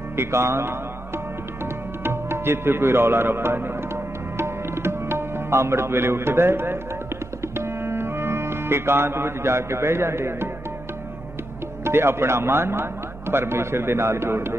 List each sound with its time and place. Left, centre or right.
0.1 s music: right
11.8 s a man's voice: right